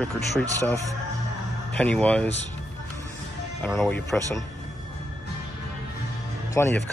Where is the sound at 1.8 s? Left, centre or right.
Centre.